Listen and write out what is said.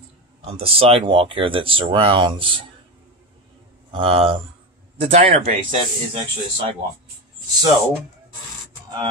On the sidewalk here that surrounds the diner base. That is actually a sidewalk. So,